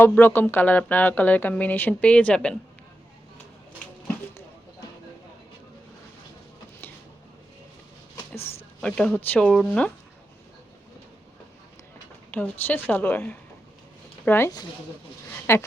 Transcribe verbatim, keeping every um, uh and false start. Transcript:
সব রকম কালার আপনারা কালার কম্বিনেশন পেয়ে যাবেন। ওটা হচ্ছে ওড়না, এটা হচ্ছে সালোয়ার। প্রাইস এক।